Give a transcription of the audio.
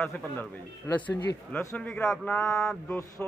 से 15 रुपये जी। लहसुन जी? लहसुन बिक रहा अपना 200।